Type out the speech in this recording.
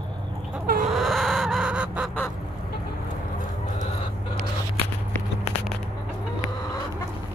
(no speech)